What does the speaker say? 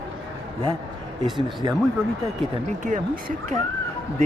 ¿Ya? Es una ciudad muy bonita que también queda muy cerca de